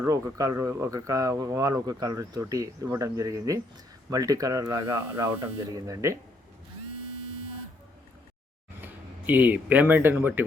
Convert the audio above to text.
ఒక కలర్, ఒక వాల్ ఒక కలర్ తోటి ఇవ్వటం జరిగింది. మల్టీ కలర్ లాగా రావటం జరిగిందండి. ఈ పేమెంట్ని బట్టి.